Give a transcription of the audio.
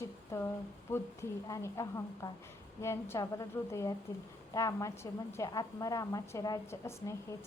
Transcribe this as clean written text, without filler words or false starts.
चित्त, बुद्धी आणि अहंकार यांच्यावर हृदयातील रामाचे म्हणजे आत्मरामाचे राज्य असणे हेच.